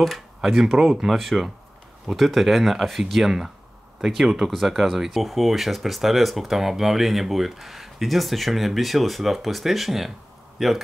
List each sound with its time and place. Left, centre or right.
0.0 s speech: centre